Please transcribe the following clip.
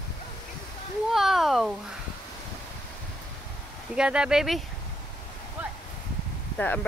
Whoa! You got that, baby? What? The umbrella.